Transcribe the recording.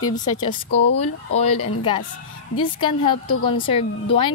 Such as coal, oil, and gas. This can help to conserve.